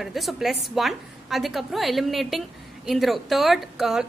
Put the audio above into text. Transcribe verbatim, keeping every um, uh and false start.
வருது. So plus one. அதுக்கப்புறம் eliminating இந்த ரோ, தேர்ட்.